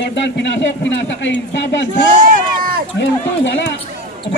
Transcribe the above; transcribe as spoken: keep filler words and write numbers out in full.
Jordan, pinasok, pinasa kay Baban. Long two, wala.